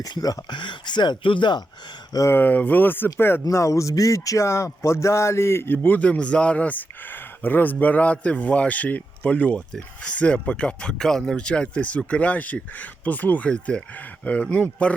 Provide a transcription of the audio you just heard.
Да. Все, туди. Велосипед на узбіччя, подалі, і будемо зараз розбирати ваші польоти. Все, пока-пока, навчайтесь у кращих. Послухайте, ну, пора.